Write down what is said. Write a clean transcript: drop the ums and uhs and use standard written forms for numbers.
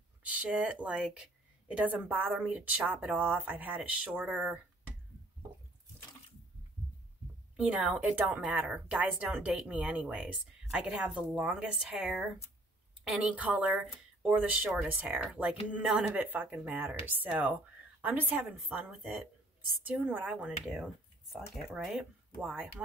shit. Like, it doesn't bother me to chop it off. I've had it shorter. You know, it don't matter. Guys don't date me anyways. I could have the longest hair, any color, or the shortest hair. Like, none of it fucking matters. So I'm just having fun with it. Just doing what I want to do. Fuck it, right? Why?